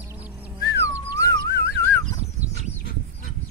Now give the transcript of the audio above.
(no speech)